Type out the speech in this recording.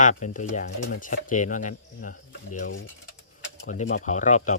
าพเป็นตัวอย่างที่มันชัดเจนว่างั้นนะเดี๋ยว คนที่มาเผารอบต่อ